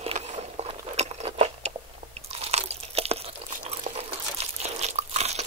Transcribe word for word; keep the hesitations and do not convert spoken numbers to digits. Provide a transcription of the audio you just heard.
(no speech)